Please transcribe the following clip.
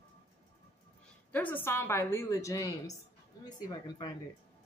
There's a song by Leela James. Let me see if I can find it.